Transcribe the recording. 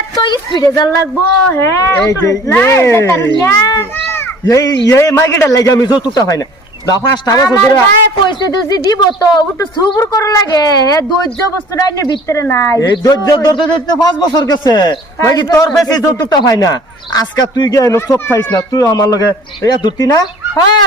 তো স্পিডে যার লাগবো। হ্যাঁ। এই যে এই মাইকিটা লাগে আমি যৌতুকটা পাই না। না 5টা বছর ধরে। আমার ভাই কইছে তুই দিব তো একটু সবুর করা লাগে। হ্যাঁ, ধৈর্য বস্তুটা এর ভিতরে নাই। এই ধৈর্য ধরতে ধরতে 5 বছর গেছে। মাইকি তোর বেশি যৌতুকটা পাই না। আজকে তুই গিয়ে এনে সব খাইস না, তুই আমার লগে ইয়া ধরতি না। হ্যাঁ।